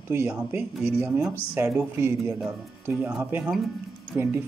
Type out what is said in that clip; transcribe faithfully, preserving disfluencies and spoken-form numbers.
तो यहाँ पे एरिया में आप shadow free area डालो। तो यहाँ पे हम पच्चीस।